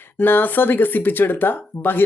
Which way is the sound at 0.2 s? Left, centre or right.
Left.